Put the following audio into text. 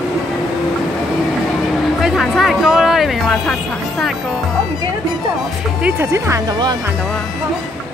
你彈生日歌啦！你明明話彈生日歌。我唔記得點彈。你頭先彈到啊，彈到啊。